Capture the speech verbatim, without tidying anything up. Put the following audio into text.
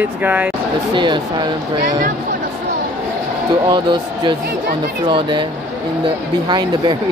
Guys, let's say a silent prayer to all those jerseys on the floor there, in the behind the barrier.